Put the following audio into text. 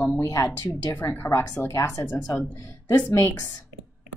We had two different carboxylic acids, and so this makes